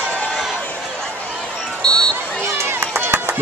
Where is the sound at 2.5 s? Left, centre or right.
Right.